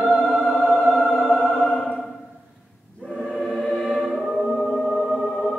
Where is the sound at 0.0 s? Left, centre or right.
Centre.